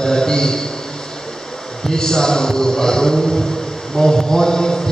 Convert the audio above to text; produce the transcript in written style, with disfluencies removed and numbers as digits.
Di Desa Membulu Baru, mohon.